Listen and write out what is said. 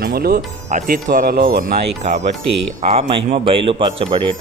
దినములు అతి త్వరలో ఉన్నాయి కాబట్టి ఆ మహిమ బయలుపరచబడే.